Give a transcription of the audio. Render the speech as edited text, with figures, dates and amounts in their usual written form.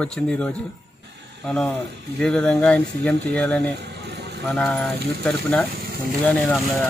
వచ్చింది ఈరోజు. మనం ఇదే విధంగా ఆయన సీఎం చేయాలని మన యూత్ తరఫున ముందుగా నేను.